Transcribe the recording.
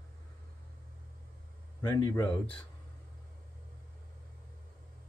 Randy Rhoads.